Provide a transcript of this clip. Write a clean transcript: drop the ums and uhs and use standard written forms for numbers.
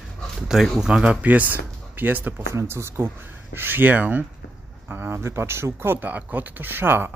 Tutaj uwaga, pies. Pies to po francusku chien, a wypatrzył kota, a kot to chat.